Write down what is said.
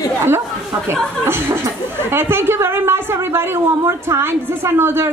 Hello? Okay. Thank you very much, everybody. One more time. This is another